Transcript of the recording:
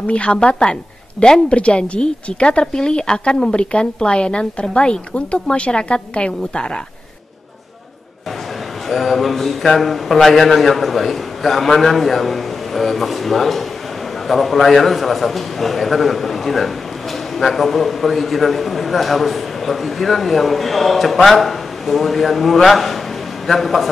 Hambatan dan berjanji jika terpilih akan memberikan pelayanan terbaik untuk masyarakat Kayong Utara. Memberikan pelayanan yang terbaik, keamanan yang maksimal. Kalau pelayanan salah satu berkaitan dengan perizinan. Nah, kalau perizinan itu kita harus perizinan yang cepat, kemudian murah, dan tepat.